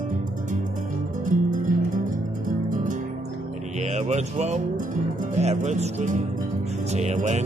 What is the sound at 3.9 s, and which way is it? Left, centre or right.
Music, right.